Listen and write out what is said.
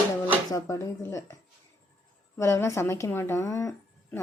இவ்வளோ சாப்பாடு இதில் இவ்வளோலாம் சமைக்க மாட்டோம்.